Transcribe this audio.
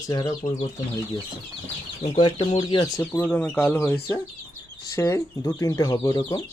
চেহারা পরিবর্তন হয়ে গিয়েছে। এবং কয়েকটা মুরগি আছে পুরো দমে কালো হয়েছে, সেই দু তিনটে হবে ওরকম।